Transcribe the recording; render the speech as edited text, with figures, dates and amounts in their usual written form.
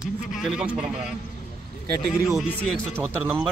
Telecom से form भरा है। Category OBC 174 number.